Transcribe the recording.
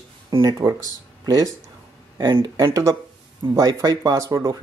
Networks place and enter the Wi-Fi password of